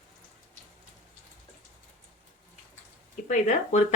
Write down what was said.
இப்போ இதை ஒரு